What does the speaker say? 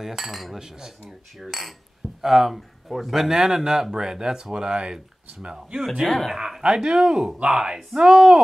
That smells delicious. You guys and your cheersing. Banana nut bread. That's what I smell. You do not. I do. Lies. No.